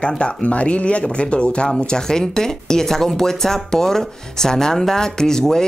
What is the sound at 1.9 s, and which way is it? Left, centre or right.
Speech, centre.